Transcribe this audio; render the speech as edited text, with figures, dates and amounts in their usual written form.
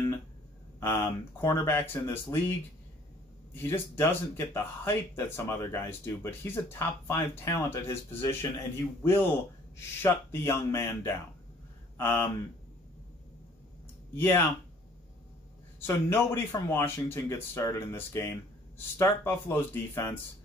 Cornerbacks in this league. He just doesn't get the hype that some other guys do, but he's a top 5 talent at his position, and he will shut the young man down. Yeah. So nobody from Washington gets started in this game. Start Buffalo's defense.